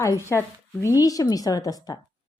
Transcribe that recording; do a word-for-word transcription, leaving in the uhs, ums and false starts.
आयुष्यात विष मिसळत असतात.